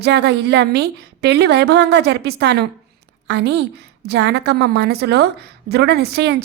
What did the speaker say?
దర్జాగా ఇల్లు అమ్మి పెళ్లి వైభవంగా జరిపిస్తాను అని జానకమ్మ మనసులో దృఢ నిశ్చయం.